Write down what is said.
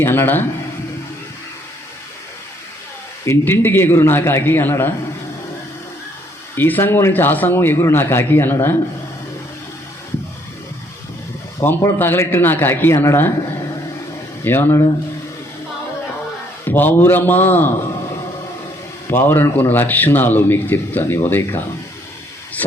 అన్నాడా? ఇంటింటికి ఎగురు నా కాకి అన్నాడా? ఈ సంఘం నుంచి ఆ సంఘం ఎగురు నా కాకి అన్నాడా? కొంపలు తగలెట్టు నా కాకి అన్నాడా? ఏమన్నాడు? పావురమా. పావురనుకున్న లక్షణాలు మీకు చెప్తాను ఈ ఉదయకాలం.